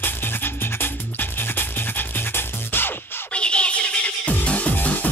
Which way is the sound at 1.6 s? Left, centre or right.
Left.